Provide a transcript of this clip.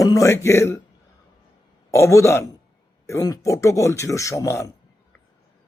সমন্বয়কের অবদান এবং প্রোটোকল ছিল সমান।